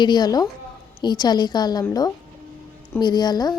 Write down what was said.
వీడియోలో ఈ చలికాలంలో మిరియాల.